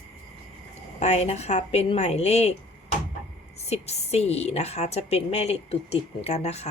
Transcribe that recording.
ไปนะคะเป็นหมายเลข 14 นะคะ จะเป็นแม่เหล็กตุดติดเหมือนกันนะคะ